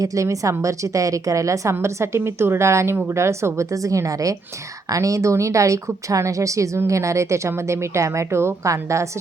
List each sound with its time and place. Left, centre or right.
0.0 s a woman's voice: right